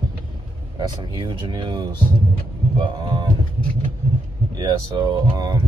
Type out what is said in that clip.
Got some huge news, but yeah, so.